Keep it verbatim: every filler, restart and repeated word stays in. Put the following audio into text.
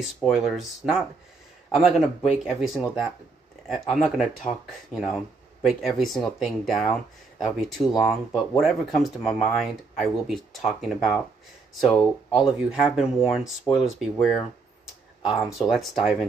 Spoilers. Not, I'm not gonna break every single that. I'm not gonna talk, you know, break every single thing down. That would be too long. But whatever comes to my mind, I will be talking about. So all of you have been warned. Spoilers beware. Um, so let's dive in.